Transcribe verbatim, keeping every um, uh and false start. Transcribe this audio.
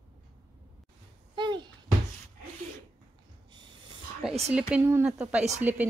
Pa-sleepin mo na to. Pa-sleepin.